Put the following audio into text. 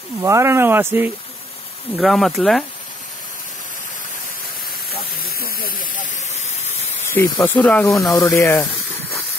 வாரணவாசி கிராமத்தில் ஸ்ரீ பசுராகவன் அவருடைய.